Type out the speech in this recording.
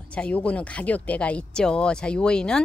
자, 요거는 가격대가 있죠. 자, 요 아이는.